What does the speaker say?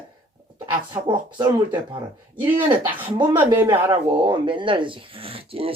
딱 사고 썰물 때 팔아. 1년에 딱 한 번만 매매하라고. 맨날.